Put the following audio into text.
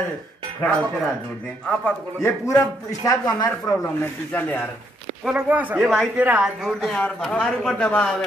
खड़ा हो, तेरा हाथ जोड़ दे। ये पूरा स्टाफ का हमारा प्रॉब्लम है, तू चल यार। ये भाई तेरा हाथ जोड़ दे यार, हमारे ऊपर दबाव है।